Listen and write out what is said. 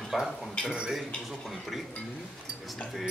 El PAN, con el PRD, incluso con el PRI.